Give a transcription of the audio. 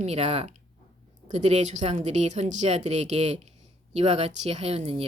함이라. 그들의 조상들이 선지자들에게 이와 같이 하였느니라.